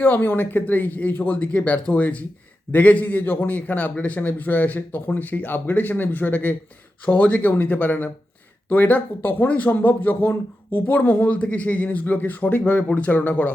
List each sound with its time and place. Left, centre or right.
0.0 s speech: left